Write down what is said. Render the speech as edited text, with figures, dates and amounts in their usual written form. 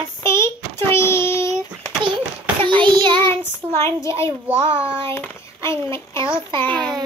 Patrick. Saka yan, slime DIY. And my elephant.